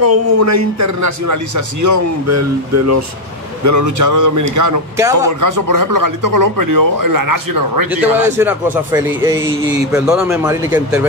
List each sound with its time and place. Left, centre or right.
0.0 s a man's voice: right
3.6 s speech: right
7.9 s speech: centre